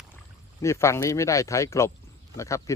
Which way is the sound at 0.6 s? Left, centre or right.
Centre.